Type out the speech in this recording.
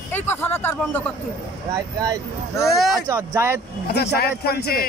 এই কথাটা তার বন্ধ করতে হবে। আচ্ছা, জায়েদ খান যে।